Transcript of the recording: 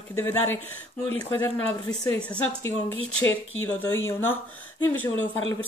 Che deve dare il quaderno alla professoressa, se no ti dicono chi cerchi, lo do io, no? Io invece volevo farlo per